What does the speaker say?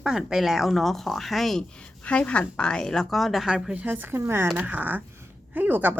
ผ่านไปแล้วเนาะขอให้ผ่านไปแล้วก็ The High Priestess ขึ้นมานะคะ ให้อยู่กับ